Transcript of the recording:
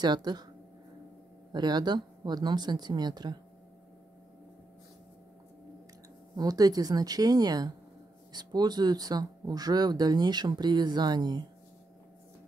Ряда в одном сантиметре. Вот эти значения используются уже в дальнейшем при вязании.